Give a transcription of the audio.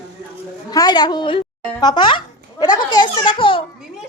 High Rahul. পাপা, এ দেখো কে এসছে দেখো।